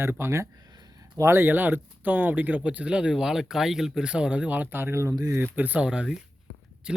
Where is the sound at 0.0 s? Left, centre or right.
Right.